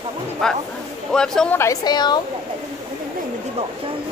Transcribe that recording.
Ủa, em xuống muốn đẩy xe không? Mình đi bộ cho.